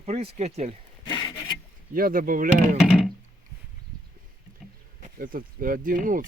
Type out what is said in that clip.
Опрыскиватель я добавляю этот один, ну,